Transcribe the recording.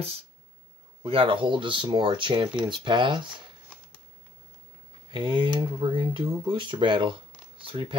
We got a hold of some more Champion's Path. And we're going to do a booster battle. 3